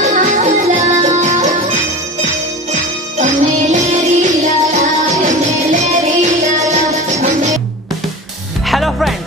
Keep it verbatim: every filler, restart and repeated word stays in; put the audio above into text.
Hello friends.